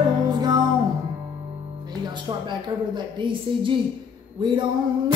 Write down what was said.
Devil's gone. Then you gotta start back over to that DCG. We don't.